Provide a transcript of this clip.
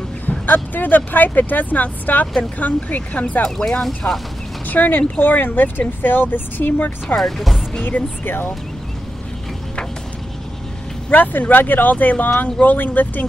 Up through the pipe it does not stop, and concrete comes out way on top. Churn and pour and lift and fill, this team works hard with speed and skill. Rough and rugged all day long, rolling, lifting,